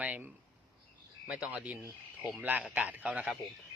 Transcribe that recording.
ไม่ต้องเอาดินถมรากอากาศเขานะครับผม